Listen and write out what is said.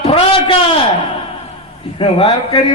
Frock आहे. वारकरी.